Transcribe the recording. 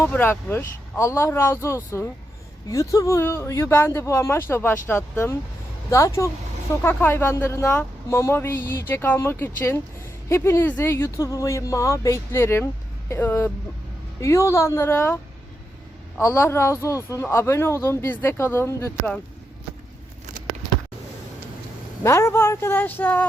Bırakmış. Allah razı olsun. YouTube'u ben de bu amaçla başlattım. Daha çok sokak hayvanlarına mama ve yiyecek almak için hepinizi YouTube'uma beklerim. Üye olanlara Allah razı olsun. Abone olun, bizde kalın lütfen. Merhaba arkadaşlar.